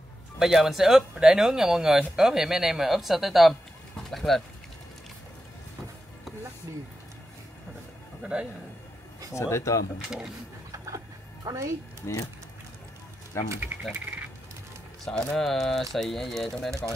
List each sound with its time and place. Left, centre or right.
0.4 s speech: centre
8.2 s a man's voice: centre
9.3 s speech: left
10.0 s speech: centre
11.4 s speech: right
12.0 s speech: left
13.4 s speech: left
15.0 s speech: centre